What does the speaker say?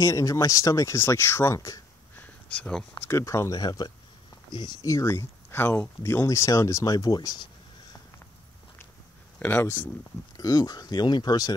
Can't enjoy, my stomach has like shrunk. So it's a good problem to have, but it's eerie how the only sound is my voice. And I was, ooh, the only person.